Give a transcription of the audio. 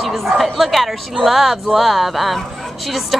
She was like, look at her, she loves love. She just